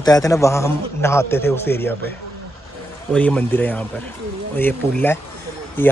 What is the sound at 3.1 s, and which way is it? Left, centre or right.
Speech, centre.